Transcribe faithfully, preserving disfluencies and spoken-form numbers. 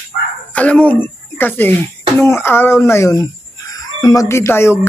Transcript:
Alam mo, kasi, nung araw na yun, nung magkita tayo,